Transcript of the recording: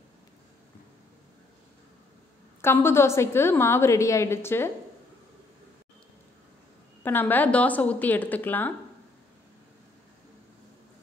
கம்பு தோசைக்கு மாவு ரெடி ஆயிடுச்சு. இப்போ நம்ம தோசை ஊற்றி எடுத்துக்கலாம்.